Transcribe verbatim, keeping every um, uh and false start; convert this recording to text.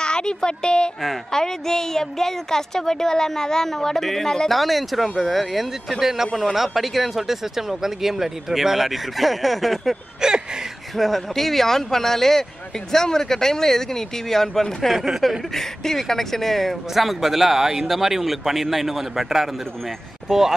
அடிபட்டு அழுது எப்படியாவது கஷ்டப்பட்டு விளாட்னாதான் உடம்புக்கு நல்லது. நானும் எந்திரிச்சிருவேன் பிரதர். எந்திரிச்சிட்டு என்ன பண்ணுவேன்னா, படிக்கிறேன்னு சொல்லிட்டு சிஸ்டம்ல உட்காந்து கேம் விளையாடிட்டு இருப்பேன். கேம் விளையாடிட்டு இருப்பீங்க. டிவி ஆன் பண்ணாலே எக்ஸாம் இருக்க டைம்ல எதுக்கு நீ டிவி ஆன் பண்ற, டிவி கனெக்ஷனு. எக்ஸாமுக்கு பதிலாக இந்த மாதிரி உங்களுக்கு பண்ணியிருந்தா இன்னும் கொஞ்சம் பெட்டராக இருந்திருக்குமே. இப்போ.